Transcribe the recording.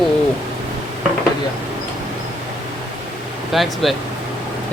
ഓ ശരിയാ, thanks, bye.